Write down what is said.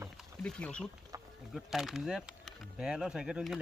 ইবা কি ওষুধ? এগ্গো টাইকোজেব বেলর প্যাকেট অইলদে।